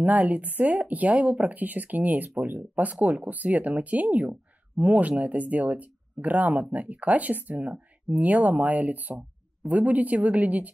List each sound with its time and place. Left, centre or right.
0.0 s speech: right